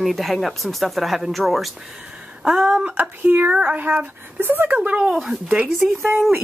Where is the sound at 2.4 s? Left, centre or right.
Centre.